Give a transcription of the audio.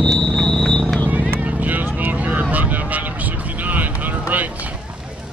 Luke Jones ball carrier brought down by number 69, Hunter Wright.